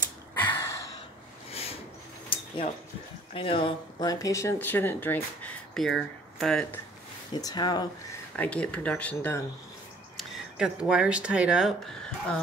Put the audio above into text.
Yep, I know, Lyme patients shouldn't drink beer, but it's how I get production done. Got the wires tied up.